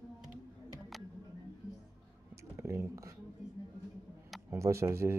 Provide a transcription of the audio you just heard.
Link. On va charger.